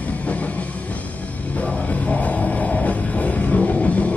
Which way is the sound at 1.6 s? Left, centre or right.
Left.